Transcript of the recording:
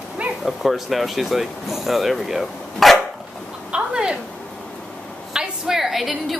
Come here. Of course, now she's like, oh, there we go. Olive! I swear, I didn't do